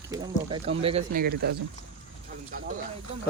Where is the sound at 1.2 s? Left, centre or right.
Right.